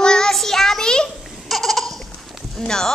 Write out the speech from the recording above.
Want to see Abby? No.